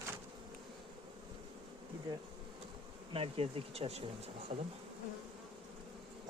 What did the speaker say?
Bir de merkezdeki çerçevemize bakalım.